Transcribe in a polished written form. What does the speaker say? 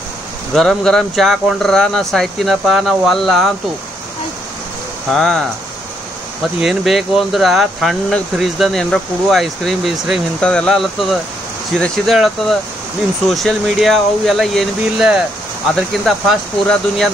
ಗರಂ ಗರಂ ಚಾ ಕೊಂಡ್ರ ನಾ ಸಾಯ್ತೀನಪ್ಪ, ನಾ ವಲ್ಲ ಅಂತು. ಹಾಂ, ಮತ್ತು ಏನು ಬೇಕು ಅಂದ್ರೆ ತಣ್ಣಗೆ ಫ್ರಿಜ್ದಂದು ಏನಾರ ಕುಡು, ಐಸ್ ಕ್ರೀಮ್ ಬೀಸ್ ಕ್ರೀಮ್ ಇಂಥದ್ದೆಲ್ಲ ಅಲ್ಲತ್ತದ. ಸೀದಾ ಸೀದಾ ಹೇಳತ್ತದ. ನಿಮ್ಮ ಸೋಷಿಯಲ್ ಮೀಡಿಯಾ ಅವು ಎಲ್ಲ ಏನು ಭೀ ಇಲ್ಲ, ಅದಕ್ಕಿಂತ ಫಾಸ್ಟ್ ಪೂರಾ ದುನಿಯಾ.